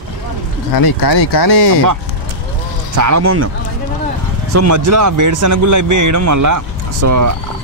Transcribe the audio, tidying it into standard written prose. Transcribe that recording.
కానీ కానీ కానీ అబ్బా, చాలా బాగుంది. సో మధ్యలో ఆ వేరుశనగుళ్ళు అవి వేయడం వల్ల సో.